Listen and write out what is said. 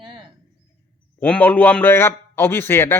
ผมเอารวมเลยครับ เอาพิเศษนะ